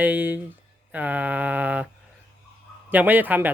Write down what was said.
ยังไม่ได้ทำแบบ